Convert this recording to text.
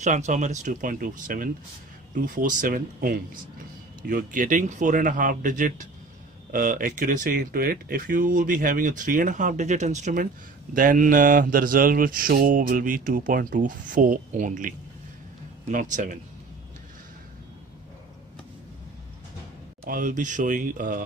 Transformer is 2.27247 ohms. You're getting 4.5 digit accuracy into it. If you will be having a 3.5 digit instrument, then the result will show will be 2.24 only, not 7. I will be showing